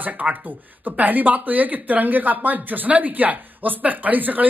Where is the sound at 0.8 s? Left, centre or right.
Right.